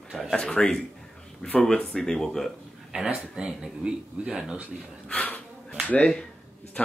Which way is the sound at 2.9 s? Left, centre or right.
Right.